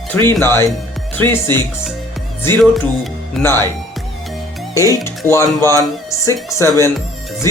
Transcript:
3936029, 81167।